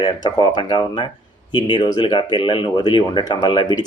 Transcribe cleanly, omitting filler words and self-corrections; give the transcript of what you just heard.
ఎంత కోపంగా ఉన్నా ఇన్ని రోజులుగా పిల్లల్ని వదిలి ఉండటం వల్ల.